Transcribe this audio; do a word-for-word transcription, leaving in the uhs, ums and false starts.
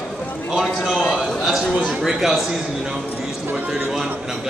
I wanted to know, uh, last year was your breakout season, you know, you used to wear thirty-one, and I'm glad.